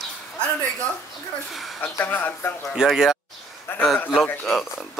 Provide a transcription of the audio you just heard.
Ano na ikaw? Agtang lang, agtang pa. Yeah. Look.